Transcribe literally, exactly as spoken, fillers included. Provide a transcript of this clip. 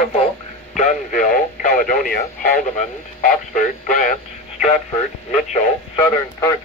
Norfolk, Dunnville, Caledonia, Haldimand, Oxford, Brant, Stratford, Mitchell, Southern Perth.